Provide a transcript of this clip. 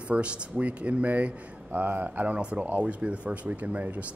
First week in May. I don't know if it'll always be the first week in May, just